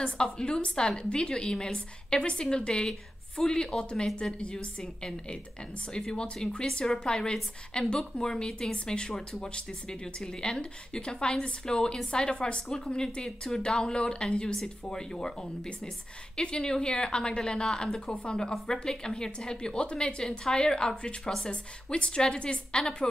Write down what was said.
Of Loom-style video emails every single day, fully automated using N8N. So if you want to increase your reply rates and book more meetings, make sure to watch this video till the end. You can find this flow inside of our Skool community to download and use it for your own business. If you're new here, I'm Magdalena. I'm the co-founder of Replik. I'm here to help you automate your entire outreach process with strategies and approaches.